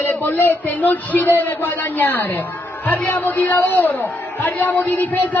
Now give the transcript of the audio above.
Le bollette non ci deve guadagnare. Parliamo di lavoro, parliamo di difesa.